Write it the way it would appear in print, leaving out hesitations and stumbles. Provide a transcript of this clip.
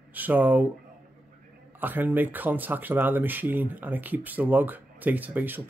So I can make contacts around the machine and it keeps the log database up.